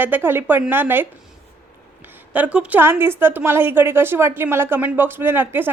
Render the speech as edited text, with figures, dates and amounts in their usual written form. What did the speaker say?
त्या खाली पडणार नाहीत. तर खूप छान दिसतं. तुम्हाला ही घडी कशी वाटली मला कमेंट बॉक्समध्ये नक्की सांगा.